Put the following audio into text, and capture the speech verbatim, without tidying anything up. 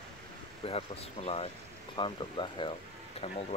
We had rasmalai, climbed up the hill, came all the way.